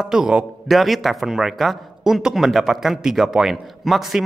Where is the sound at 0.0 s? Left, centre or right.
Centre.